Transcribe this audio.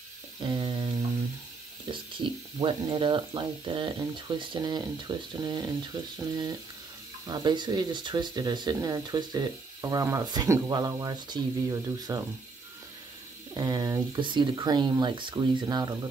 And just keep wetting it up like that and twisting it and twisting it and twisting it. I basically just twisted it, sitting there and twisted it around my finger while I watch TV or do something. And you can see the cream like squeezing out a little.